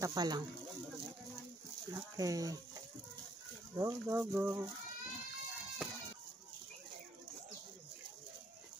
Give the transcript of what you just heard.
Pa lang. Okay. Go, go, go.